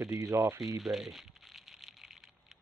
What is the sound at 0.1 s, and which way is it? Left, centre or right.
Speech, right.